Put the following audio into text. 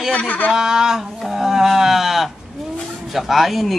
nih gua. Wah. Bisa kaya nih.